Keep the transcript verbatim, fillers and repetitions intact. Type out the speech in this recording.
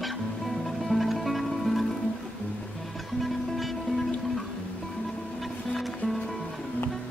(no speech)